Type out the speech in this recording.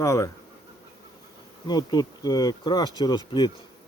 Ну, тут краще розплід.